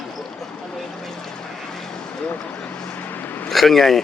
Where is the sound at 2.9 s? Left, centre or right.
Left.